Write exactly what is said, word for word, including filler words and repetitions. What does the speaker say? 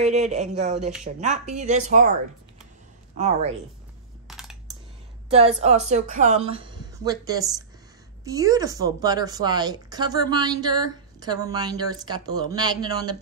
And go, this should not be this hard. Alrighty. Does also come with this beautiful butterfly cover minder. Cover minder, it's got the little magnet on the